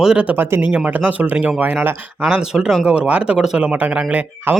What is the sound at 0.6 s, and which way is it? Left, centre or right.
Speech, right.